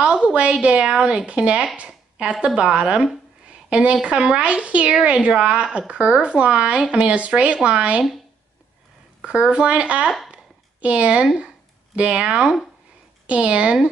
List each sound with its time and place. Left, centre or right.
0.0 s speech: right
9.2 s speech: right
10.3 s a sound: right
12.2 s speech: centre
13.3 s speech: right